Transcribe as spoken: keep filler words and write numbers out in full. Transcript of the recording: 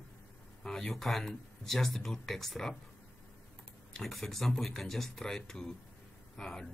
Uh, you can just do text wrap. Like for example, you can just try to uh,